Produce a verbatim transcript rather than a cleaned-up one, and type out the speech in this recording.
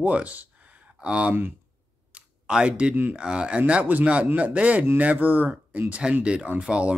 Was. Um, I didn't, uh, and that was not, not, they had never intended on following.